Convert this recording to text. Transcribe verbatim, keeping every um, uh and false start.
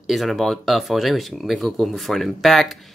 is on a ball uh, ball joint, which can go move forward and back.